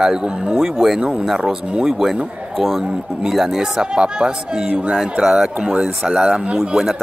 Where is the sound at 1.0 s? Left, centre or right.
Centre.